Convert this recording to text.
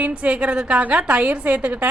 சேர்க்கறதுக்காக தயிர் சேர்த்துக்கிட்டேன்.